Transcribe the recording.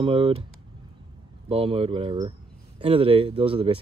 Mode, ball mode, whatever. End of the day, those are the basic.